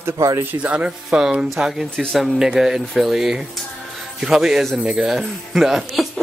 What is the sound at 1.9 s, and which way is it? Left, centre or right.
Speech, centre.